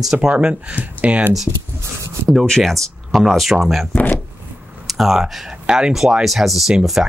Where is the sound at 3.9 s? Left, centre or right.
Left.